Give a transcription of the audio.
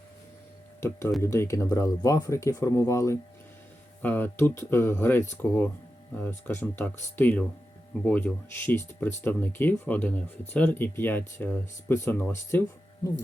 Тобто людей, які набирали в Африці, формували. Тут грецького, скажімо так, стилю бою 6 представників, один офіцер і 5 списоносців. Ну,